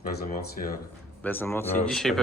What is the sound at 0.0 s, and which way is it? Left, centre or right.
Speech, left.